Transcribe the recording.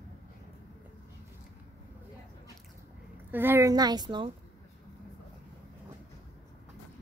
Very nice, no?